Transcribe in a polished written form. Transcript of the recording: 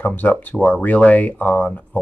Comes up to our relay on the